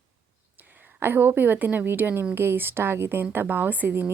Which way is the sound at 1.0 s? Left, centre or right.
Right.